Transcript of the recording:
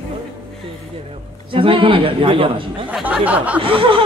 ဆိုင်ဆိုင်ခဏပြအများကြီးရတာရှိတယ်။